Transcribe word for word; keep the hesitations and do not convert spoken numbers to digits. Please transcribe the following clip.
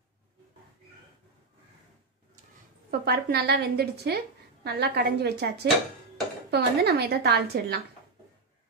இப்போ பருப்பு நல்லா வெந்துடுச்சு, நல்லா கடைஞ்சி வச்சாச்சு. இப்போ வந்து நம்ம இதை தாளிச்சிடலாம்.